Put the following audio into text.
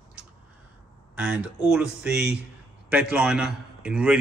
And all of the bed liner in really